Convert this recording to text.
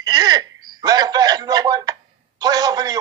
Yeah. Matter of fact, you know what? Play her video.